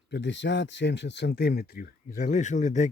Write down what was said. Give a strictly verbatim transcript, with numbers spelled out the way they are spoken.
п'ятдесят-сімдесят сантиметрів. І залишили.